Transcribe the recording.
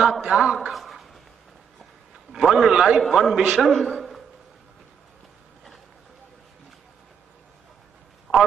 त्याग, one life one mission. और।